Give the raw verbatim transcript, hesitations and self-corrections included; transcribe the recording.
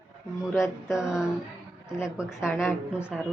મુહૂર્ત લગભગ સાડા આઠનું સારું.